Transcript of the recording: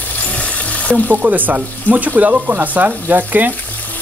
Un poco de sal. Mucho cuidado con la sal, ya que